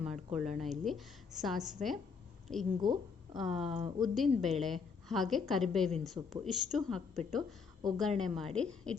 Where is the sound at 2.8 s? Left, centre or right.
Centre.